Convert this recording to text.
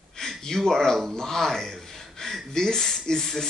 You are alive. This is the